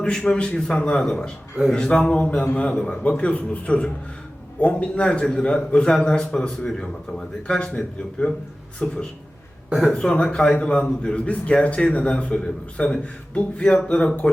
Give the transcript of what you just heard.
Düşmemiş insanlar da var. Evet. Vicdanlı olmayanlar da var. Bakıyorsunuz çocuk on binlerce lira özel ders parası veriyor matematiğe. Kaç net yapıyor? Sıfır. Sonra kaygılandı diyoruz. Biz gerçeği neden söylemiyoruz? Hani bu fiyatlara